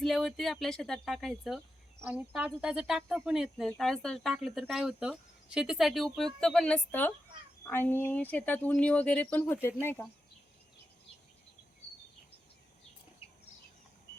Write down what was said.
कुजल्यावरती आपल्या शेतात टाकायचं आणि ताजं ताजं टाकता पण येत नाही. ताजं ताजं टाकलं तर काय होतं, शेतीसाठी उपयुक्त पण नसतं आणि शेतात उन्नी वगैरे पण होतेत नाही का.